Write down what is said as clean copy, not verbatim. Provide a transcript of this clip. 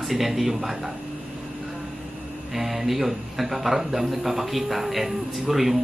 Aksidente yung bata. And yun, nagpaparamdam, nagpapakita, and siguro yung